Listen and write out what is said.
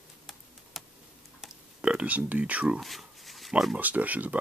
That is indeed true. My mustache is about